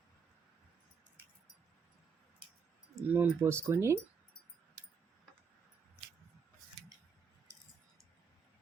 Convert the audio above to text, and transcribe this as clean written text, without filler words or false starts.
నూనె పోసుకొని.